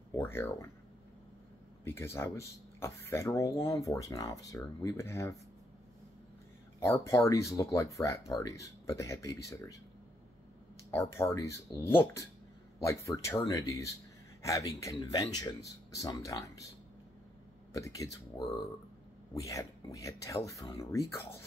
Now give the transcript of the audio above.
Or heroin. Because I was a federal law enforcement officer, we would have our parties look like frat parties, but they had babysitters. Our parties looked like fraternities having conventions sometimes. But the kids were, we had telephone recall.